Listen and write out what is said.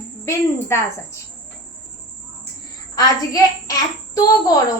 বিন্দাস আছি। আজকে এত গরম।